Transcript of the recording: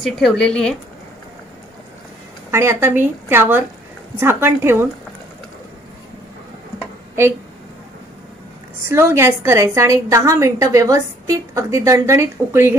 ठेवलेली आहे आणि आता मी त्यावर झाकण ठेवून एक स्लो गॅस करायचा आणि एक 10 मिनिटं व्यवस्थित अगदी दणदणीत उकळी.